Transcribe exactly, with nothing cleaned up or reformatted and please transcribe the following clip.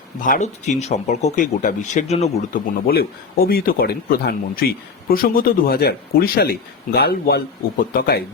ভারত চীন সম্পর্ককে গোটা বিশ্বের জন্য গুরুত্বপূর্ণ বলেও অভিহিত করেন প্রধানমন্ত্রী। প্রসঙ্গত, দু হাজার কুড়ি সালে গালওয়ান উপত্যকায়।